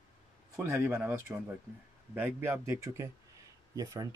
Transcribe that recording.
Full heavy बना हुआ stone work में। बैक भी आप देख चुके हैं, ये फ्रंट।